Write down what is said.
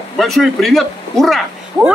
Большой привет! Ура!